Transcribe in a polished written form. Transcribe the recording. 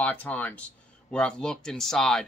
Times where I've looked inside.